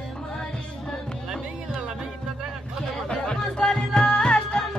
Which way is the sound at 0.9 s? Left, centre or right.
Centre.